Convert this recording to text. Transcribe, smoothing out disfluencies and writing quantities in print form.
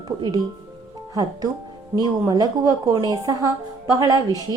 ಇಡಿ. 10. ನೀವು ಮಲಗುವ ಕೋಣೆ ಸಹ ಬಹಳ ವಿಶೇಷ.